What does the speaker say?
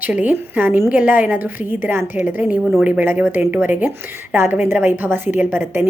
Actually ನಿಮಗೆಲ್ಲ ಏನಾದರೂ free ಇದ್ದೀರಾ ಅಂತ ಹೇಳಿದ್ರೆ ನೀವು ನೋಡಿ, ಬೆಳಗ್ಗೆ ಹೊತ್ತು 8:30ಗೆ ರಾಘವೇಂದ್ರ ವೈಭವ ಸೀರಿಯಲ್ ಬರುತ್ತೆ.